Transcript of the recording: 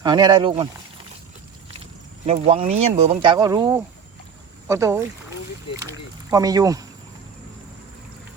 เนี่ยได้ลูกมัน ในวังนี้เบอร์บางจากก็รู้ โอ้โห ว่ามียุง